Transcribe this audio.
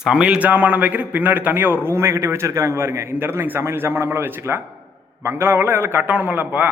சமையல் ஜாமானம் வைக்கிறதுக்கு பின்னாடி தனியாக ஒரு ரூமே கட்டி வச்சிருக்காங்க பாருங்க. இந்த இடத்துல நீங்கள் சமையல் ஜாமானமெல்லாம் வச்சுக்கலாம். பங்களாவெல்லாம் இதெல்லாம் கட்டணுமில்லப்பா.